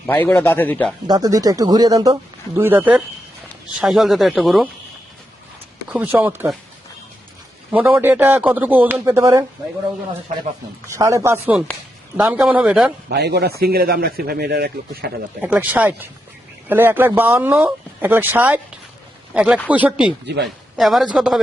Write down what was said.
ভাই গোড়া দাঁতে দুইটা। দাঁতে দুইটা, একটু ঘুরিয়ে দেন তো। দুই দাঁতের শাহিওয়াল জাতের একটা গরু, খুবই চমৎকার। মোটামুটি এটা কতটুকু ওজন পেতে পারে? ভাই গোড়া ওজন আছে 5.5 মণ। 5.5 মণ। দাম কেমন হবে এটার? ভাই গোড়া সিঙ্গেলের দাম রাখছি ভাই এটার 1,60,000 টাকা। 1,60,000। তাহলে 1,52,000, 1,60,000, 1,65,000। জি ভাই। এভারেজ কত হবে?